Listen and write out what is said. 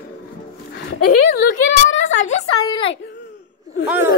He's looking at us. I just saw him like. Oh no.